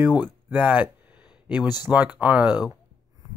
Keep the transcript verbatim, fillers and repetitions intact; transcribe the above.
That it was like uh.